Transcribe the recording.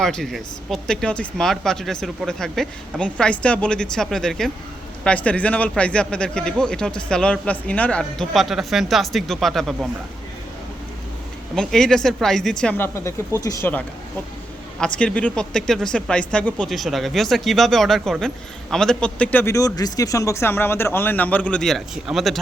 Party dress, প্রত্যেকটা হচ্ছে smart party ড্রেসের উপরে থাকবে। এবং প্রাইসটা বলে দিচ্ছি আপনাদেরকে, প্রাইসটা রিজনেবল প্রাইসে আপনাদেরকে দিব। এটা হচ্ছে সালোয়ার প্লাস ইনার, আর দোপাটাটা ফ্যান্টাস্টিক দোপাটা পাবো আমরা। এবং এই ড্রেসের প্রাইস দিচ্ছি আমরা আপনাদেরকে 2500 টাকা। আজকের ভিডিওর প্রত্যেকটা ড্রেসের প্রাইস থাকবে 2500 টাকা। ভিউয়ার্সরা কীভাবে অর্ডার করবেন, আমাদের প্রত্যেকটা ভিডিওর ডিসক্রিপশন বক্সে আমরা আমাদের অনলাইন নাম্বারগুলো দিয়ে রাখি। আমাদের।